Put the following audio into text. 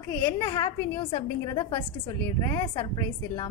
Okay, என்ன happy news அப்படிங்கிறத first சொல்லிடுறேன், சர்ப்ரைஸ் இல்லாமல்.